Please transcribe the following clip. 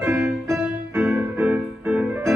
(no speech)